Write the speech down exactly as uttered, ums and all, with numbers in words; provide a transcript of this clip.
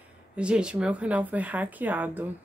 Gente, meu canal foi hackeado.